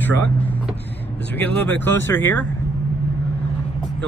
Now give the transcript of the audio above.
Truck. As we get a little bit closer here, you'll